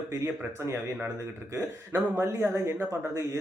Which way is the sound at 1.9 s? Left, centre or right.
Right.